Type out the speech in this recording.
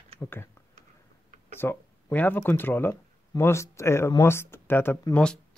Okay, so we have a controller. Most